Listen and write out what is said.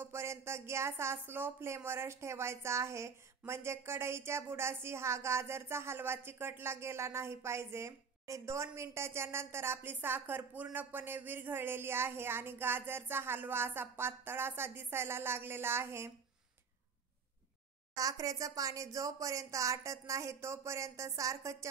तोपर्यंत गॅस हा स्लो फ्लेमवरच ठेवायचा आहे, म्हणजे कढईच्या बुडाशी हा गाजरचा हलवा चिकटला गेला नाही पाहिजे. आणि 2 मिनिटाच्या नंतर आपली साखर पूर्णपणे विरघळलेली आहे आणि गाजरचा हलवा असा पातळ असा दिसायला लागलेला आहे. साखरेचं पाणी जोपर्यंत आटत नाही तोपर्यंत सारखं.